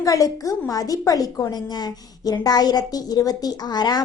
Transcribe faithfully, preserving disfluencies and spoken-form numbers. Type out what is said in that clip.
பெண்களுக்கு மதிப்பளிக்கணுங்க. இரண்டாயிரத்தி இருபத்தி ஆறாம்.